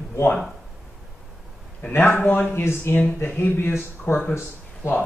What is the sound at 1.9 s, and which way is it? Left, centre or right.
Speech, left.